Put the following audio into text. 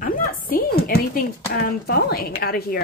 I'm not seeing anything falling out of here.